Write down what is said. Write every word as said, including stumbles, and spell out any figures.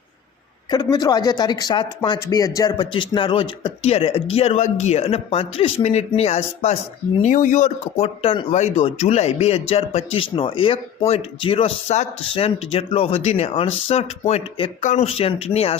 ખેડૂત મિત્રો, આજે તારીખ સાત પાંચ બે હજાર પચીસના રોજ અત્યારે અગિયાર વાગ્યે અને પાંત્રીસ મિનિટની આસપાસ New York cotton વાયદો જુલાઈ બે હજાર પચીસનો એક પોઈન્ટ જીરો સાત સેન્ટ જેટલો વધીને અડસઠ પોઈન્ટ એકાણું સેન્ટની.